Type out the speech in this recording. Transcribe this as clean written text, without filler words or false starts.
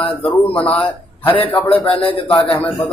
ज़रूर मनाएं, हरे कपड़े पहने के ताकि हमें पता।